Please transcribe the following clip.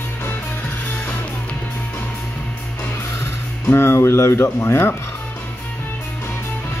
Now we load up my app.